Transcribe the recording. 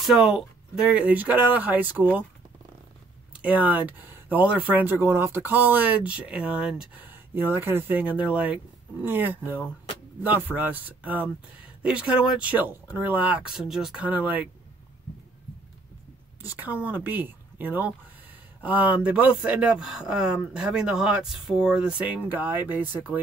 So they just got out of high school, and all their friends are going off to college and, you know, that kind of thing. And they're like, yeah, no, not for us. They just kind of want to chill and relax and just kind of like, just kind of want to be, you know. They both end up having the hots for the same guy, basically.